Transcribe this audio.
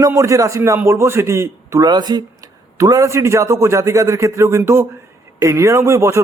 নম্বর যে রাশির নাম বলবো সেটি তুলা রাশি। তুলা রাশির জাতক ও জাতিকাদের ক্ষেত্রেও কিন্তু এই 99 বছর।